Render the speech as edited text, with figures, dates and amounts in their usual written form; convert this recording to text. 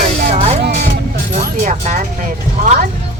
Side, you'll see a man-made pond.